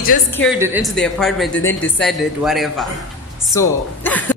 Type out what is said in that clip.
Just carried it into the apartment and then decided whatever. So.